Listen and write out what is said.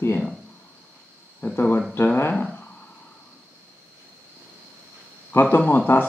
තියෙනවා. එතකොට කතමෝ.